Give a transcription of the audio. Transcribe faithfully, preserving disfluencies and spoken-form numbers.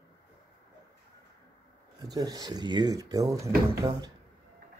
This is a huge building, my God.